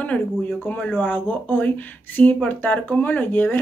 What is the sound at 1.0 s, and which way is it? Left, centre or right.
Speech, left.